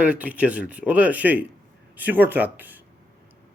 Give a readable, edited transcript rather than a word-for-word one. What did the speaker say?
Elektrik kesildi. O da şey sigorta attı.